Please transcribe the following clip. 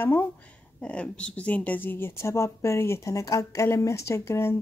ብዙ ጊዜ እንደዚህ እየተሰባበረ እየተነቃቀለ የሚያስቸግረን።